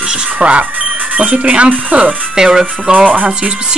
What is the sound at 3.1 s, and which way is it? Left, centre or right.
Speech, right.